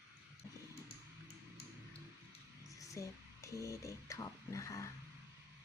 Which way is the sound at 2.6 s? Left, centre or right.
Centre.